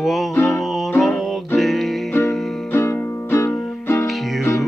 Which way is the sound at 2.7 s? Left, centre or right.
Left.